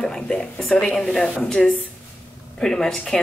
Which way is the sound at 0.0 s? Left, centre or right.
Centre.